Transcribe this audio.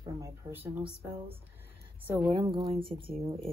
For my personal spells. So what I'm going to do